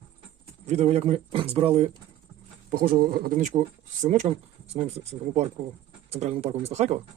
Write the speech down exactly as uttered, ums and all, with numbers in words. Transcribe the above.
Відео, як ми збирали похожу годівничку з синочком, з моїм синком у парку, центральному парку міста Харкова.